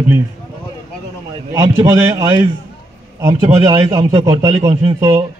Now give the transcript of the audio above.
Please. आमचे मदें आयज आमचो कोर्ताली कॉन्स्टिट्युन्सीचो.